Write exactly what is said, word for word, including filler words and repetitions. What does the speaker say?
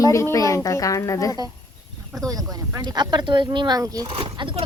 വിൽപ്പനയാണ് കേട്ടോ കാണുന്നത്. അപ്പുറത്ത് പോയി മീൻ വാങ്ങിക്ക്. അത്.